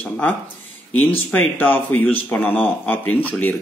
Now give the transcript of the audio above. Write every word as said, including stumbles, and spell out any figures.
சொன்னா in spite of use பண்ணணும் அப்படின்னு சொல்லியிருக்கு.